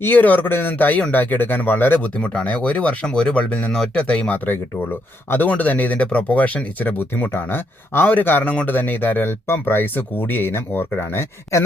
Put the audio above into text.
ഈ ഒരു ഓർക്കിഡിൽ നിന്ന് തൈ ഉണ്ടാക്കിയെടുക്കാൻ വളരെ ബുദ്ധിമുട്ടാണ്. ഒരു വർഷം ഒരു ബൾബിൽ നിന്ന് ഒറ്റ തൈ മാത്രമേ കിട്ടുകയുള്ളൂ. അതുകൊണ്ട് തന്നെ ഇതിന്റെ പ്രൊപ്പഗേഷൻ ഇച്ചിരി ബുദ്ധിമുട്ടാണ്. ആ ഒരു കാരണം കൊണ്ട് തന്നെ ഇതൊരല്പം പ്രൈസ് കൂടിയ ഇനം ഓർക്കിഡാണ്.